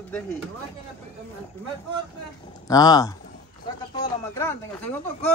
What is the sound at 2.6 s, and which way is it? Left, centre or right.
Speech, centre.